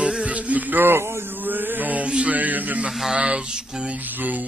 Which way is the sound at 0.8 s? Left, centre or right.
Right.